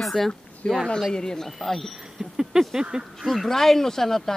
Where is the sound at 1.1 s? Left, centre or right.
Centre.